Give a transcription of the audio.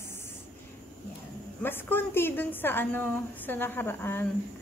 Yan. Mas konti dun sa ano, sa nakaraan.